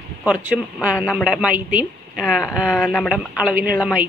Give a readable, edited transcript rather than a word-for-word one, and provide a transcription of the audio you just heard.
കുറച്ച് നമ്മുടെ മൈദയും നമ്മുടെ അളവിനുള്ള മൈദ.